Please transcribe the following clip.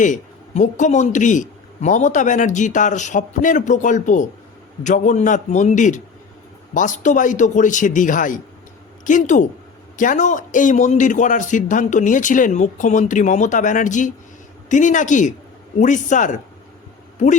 মুখ্যমন্ত্রী মমতা ব্যানার্জি তার স্বপ্নের প্রকল্প জগন্নাথ মন্দির বাস্তবায়িত করেছে দীঘায়। কিন্তু কেন এই মন্দির করার সিদ্ধান্ত নিয়েছিলেন মুখ্যমন্ত্রী মমতা ব্যানার্জি? তিনি নাকি উড়িষ্যার পুরী।